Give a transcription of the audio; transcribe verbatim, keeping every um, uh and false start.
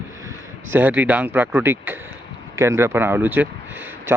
સહ્યાદ્રી ડાંગ પ્રાકૃતિક કેન્દ્ર પણ આવેલું છે.